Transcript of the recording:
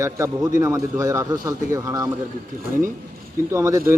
একটা বহুদিন আমাদের 2018 সাল থেকে ভাড়া আমাদের বৃদ্ধি হয়নি, কিন্তু আমাদের।